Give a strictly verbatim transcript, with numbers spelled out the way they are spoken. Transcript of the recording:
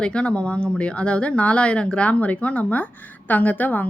வரைக்கும் நம்ம வாங்க முடியும். அதாவது நாலாயிரம் கிராம் வரைக்கும் நம்ம தங்கத்தை வாங்க.